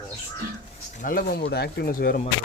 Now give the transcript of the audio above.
நல்ல பாம்போட ஆக்டிவ்னஸ் வேறு மாதிரி.